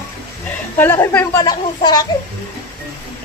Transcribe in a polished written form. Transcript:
Malaki pa yung balakang sa akin.